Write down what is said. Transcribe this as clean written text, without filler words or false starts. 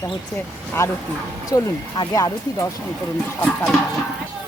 এটা হচ্ছে আরতি। চলুন আগে আরতি দর্শন করুন সকালবেলা।